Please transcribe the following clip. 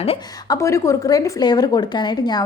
അപ്പോൾ ഒരു കുർക്കുറേന്റെ ഫ്ലേവർ കൊടുക്കാനായിട്ട് ഞാൻ